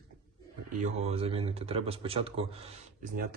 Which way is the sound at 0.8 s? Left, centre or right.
Right.